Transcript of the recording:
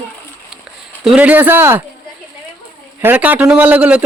তুমি রেডি আছা? হ্যাঁ, কার্টুন মারলে গুলো।